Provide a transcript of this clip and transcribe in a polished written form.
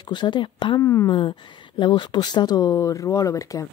Scusate, pam, l'avevo spostato il ruolo perché.